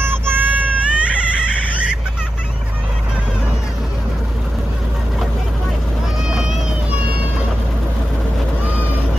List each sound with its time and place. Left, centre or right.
0.1 s child singing: right